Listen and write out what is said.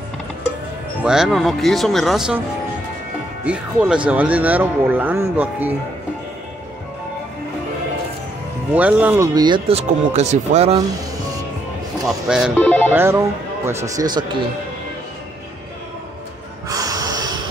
Bueno, no quiso mi raza. Híjole, se va el dinero volando aquí. Vuelan los billetes como que si fueran papel. Pero, pues así es aquí.